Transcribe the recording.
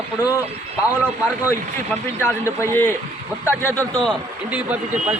అప్పుడు పావులో పరకు ఇచ్చి పంపించాల్సింది పోయి కొత్త చేతులతో ఇంటికి పంపించే పరిస్థితి.